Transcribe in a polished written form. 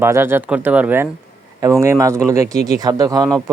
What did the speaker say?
বাজারজাত করতে পারবেন এবং এই মাছগুলোকে কি কি খাদ্য খাওয়ানো।